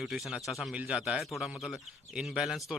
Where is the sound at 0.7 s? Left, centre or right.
Centre.